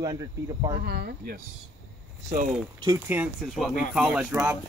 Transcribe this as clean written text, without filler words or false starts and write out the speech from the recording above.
200 feet apart? Uh-huh. Yes. So 2/10 is what we call a drop.